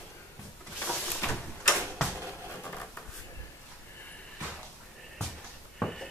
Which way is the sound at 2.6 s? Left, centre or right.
Left.